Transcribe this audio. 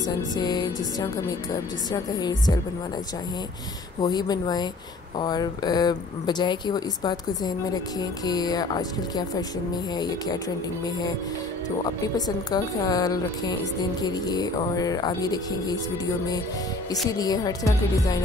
पसंद से जिस तरह का मेकअप, जिस तरह का हेयर स्टाइल बनवाना चाहें वही बनवाएं, और बजाय कि वो इस बात को जहन में रखें कि आजकल क्या फ़ैशन में है या क्या ट्रेंडिंग में है, तो अपनी पसंद का ख्याल रखें इस दिन के लिए। और आप ये देखेंगे इस वीडियो में, इसीलिए हर तरह के डिज़ाइन।